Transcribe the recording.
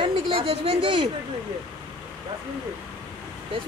निकले जैस्मिन जी।